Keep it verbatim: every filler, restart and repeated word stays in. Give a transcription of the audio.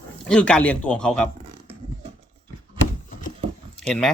นี่คือการเรียงตัวของเขาครับ เห็นไหม